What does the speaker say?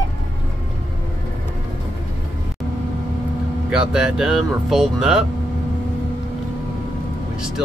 Got that done. We're folding up. We still